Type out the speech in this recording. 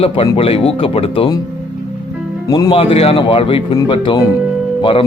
பண்புகளை ஊக்கப்படுத்தவும் முன்மாதிரியான வாழ்வை பின்பற்றவும் வரம்.